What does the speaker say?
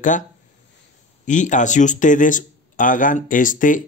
Y así ustedes hagan este